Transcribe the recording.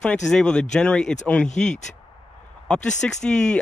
Plant is able to generate its own heat. Up to 60